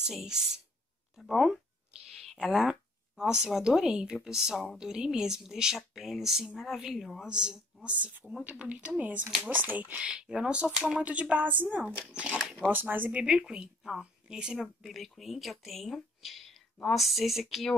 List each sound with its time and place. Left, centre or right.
0.0 s speech: centre
2.0 s a sound: centre
2.3 s speech: centre
7.9 s a woman's voice: right
12.1 s speech: centre
12.7 s a woman's voice: right
13.1 s speech: centre